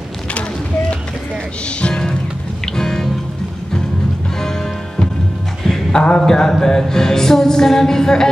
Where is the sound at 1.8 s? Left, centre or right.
Left.